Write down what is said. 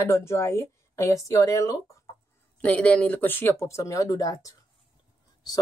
I done dry it. And you see how they look? Then it look shape up, so me I'll do that. So.